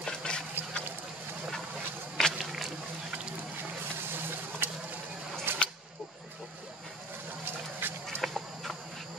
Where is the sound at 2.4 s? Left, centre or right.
Centre.